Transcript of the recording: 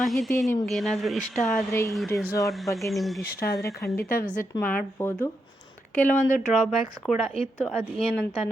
ಮಾಹಿತಿ ನಿಮ್ಗೇನಾದರೂ ಇಷ್ಟ ಆದರೆ, ಈ ರೆಸಾರ್ಟ್ ಬಗ್ಗೆ ನಿಮ್ಗೆ ಇಷ್ಟ ಆದರೆ ಖಂಡಿತ ವಿಸಿಟ್ ಮಾಡ್ಬೋದು. ಕೆಲವೊಂದು ಡ್ರಾಬ್ಯಾಕ್ಸ್ ಕೂಡ ಇತ್ತು, ಅದು ಏನಂತ.